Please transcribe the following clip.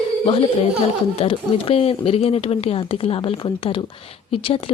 బహుళ ప్రయోజనాలు పొందుతారు. మెరుగైనటువంటి ఆర్థిక లాభాలు పొందుతారు. విద్యార్థులు.